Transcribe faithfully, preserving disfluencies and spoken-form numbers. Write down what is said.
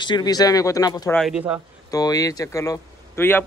Sixty rupees है, मेरे को इतना थोड़ा आइडिया था। तो ये चेक कर लो। तो ये आप।